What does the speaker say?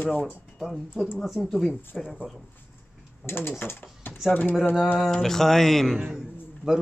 מעשים טובים, ככה ככה. סברי מרנן. לחיים.